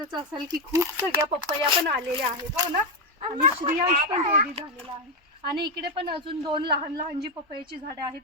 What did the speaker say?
असेल की खूप सगळ्या पपया पण आलेल्या आहेत, हो ना? आणि श्रियांश पण रेडी झालेला आहे. आणि इकडे पण अजून दोन लहान लहान जी पपयाची झाडे आहेत.